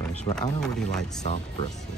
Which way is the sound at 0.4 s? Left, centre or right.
Centre.